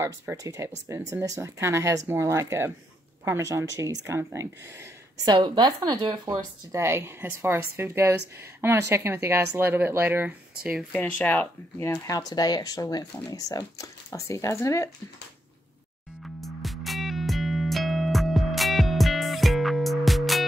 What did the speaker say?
Carbs per 2 tablespoons. And this one kind of has more like a Parmesan cheese kind of thing. So that's going to do it for us today as far as food goes. I'm going to check in with you guys a little bit later to finish out, you know, how today actually went for me. So I'll see you guys in a bit.